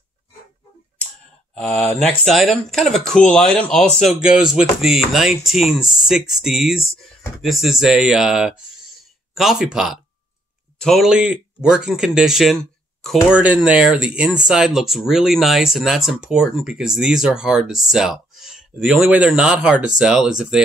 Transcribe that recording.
Next item, kind of a cool item, also goes with the 1960s. This is a coffee pot. Totally working condition, cord in there. The inside looks really nice, and that's important because these are hard to sell. The only way they're not hard to sell is if they